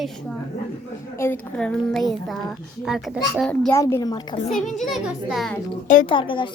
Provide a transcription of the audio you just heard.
Şu an. Evet, kuralındayız daha. Arkadaşlar, gel benim arkamdan. Sevinci de göster. Evet arkadaşlar.